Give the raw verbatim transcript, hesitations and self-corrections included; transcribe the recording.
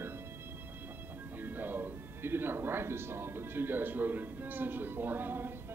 He, uh, he did not write this song, but two guys wrote it essentially for him.